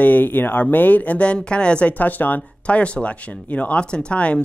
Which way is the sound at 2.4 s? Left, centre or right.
Left.